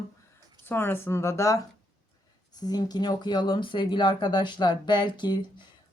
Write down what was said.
Sonrasında da sizinkini okuyalım sevgili arkadaşlar. Belki.